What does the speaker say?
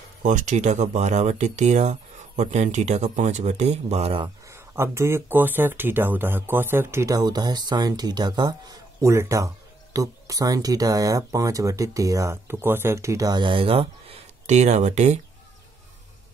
Cos theta का 12/13 और tan theta का 5/12। अब जो ये कॉसेक थीटा होता है, कॉसेक थीटा होता है साइन थीटा का उल्टा, तो साइन थीटा आया 5/13, तो कॉसेक थीटा आ जाएगा 13 बटे।